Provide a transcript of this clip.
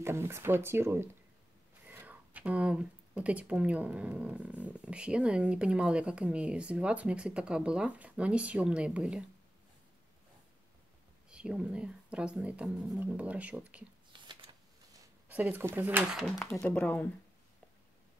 Там эксплуатируют. Вот эти, помню, фены, не понимала я, как ими завиваться. У меня, кстати, такая была, но они съемные были. Съемные, разные там можно было расчески. Советского производства, это Браун.